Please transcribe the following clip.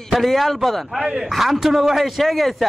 Taliyaal badan. Xantuna waxay sheegaysaa.